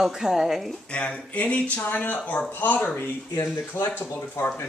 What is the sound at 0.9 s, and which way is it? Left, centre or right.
Speech, left.